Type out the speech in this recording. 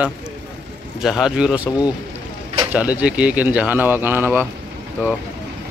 ଜାହାଜ ଭିର ସବୁ ଚାଲିଛେ, କିଏ କେନ୍ ଜାହା ନେବା, କାଣା ନେବା। ତ।